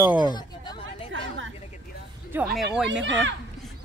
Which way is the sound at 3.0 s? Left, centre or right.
Right.